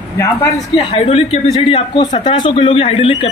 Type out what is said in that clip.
यहाँ पर इसकी हाइड्रोलिक कैपेसिटी आपको 1700 किलो की हाइड्रोलिक।